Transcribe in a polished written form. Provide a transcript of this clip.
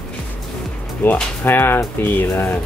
Đúng không ạ? 2A thì là.